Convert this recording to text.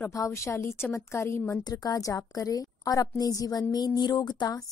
प्रभावशाली चमत्कारी मंत्र का जाप करें और अपने जीवन में निरोगता,